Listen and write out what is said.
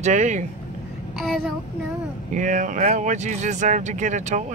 Do? I don't know. You don't know? What you deserve to get a toy?